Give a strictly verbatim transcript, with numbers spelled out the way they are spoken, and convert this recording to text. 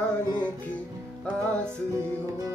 आने की आस ही हो।